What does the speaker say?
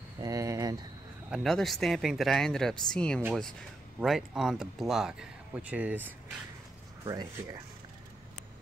And another stamping that I ended up seeing was right on the block, which is right here.